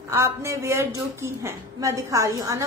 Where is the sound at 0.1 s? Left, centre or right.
Centre.